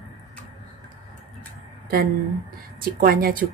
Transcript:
Dan cikuannya juga.